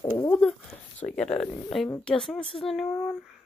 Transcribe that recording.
old. So we get a, I'm guessing this is the newer one.